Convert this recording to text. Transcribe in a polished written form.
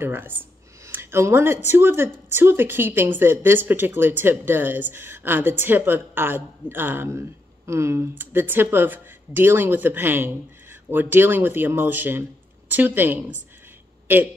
Us. And two of the key things that this particular tip does, the tip of dealing with the pain or dealing with the emotion, two things. It